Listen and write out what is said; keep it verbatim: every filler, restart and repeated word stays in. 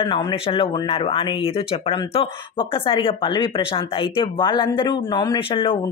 నామినేషన్లో ఉన్నారు అని ఏదో చెప్పడంతో ఒక్కసారిగా పల్లవి ప్రశాంత్ అయితే వాళ్ళందరూ నామినేషన్లో.